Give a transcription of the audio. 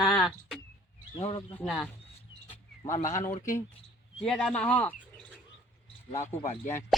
ના. નહીં ઓળખતો? ના. માર મહાન ઓળખી? ચિયા તાર હો. લાખો ભાગ્યા.